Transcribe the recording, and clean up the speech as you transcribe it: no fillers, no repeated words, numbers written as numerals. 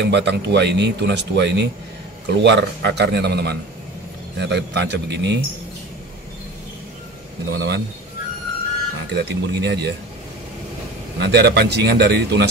Yang batang tua ini, tunas tua ini keluar akarnya teman-teman. Ternyata kita tancap begini. Ini teman-teman. Nah, kita timbun gini aja. Nanti ada pancingan dari tunas.